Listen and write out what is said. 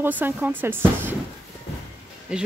50 € celle-ci. Et je